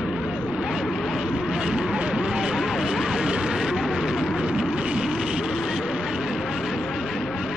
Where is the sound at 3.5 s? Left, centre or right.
Centre.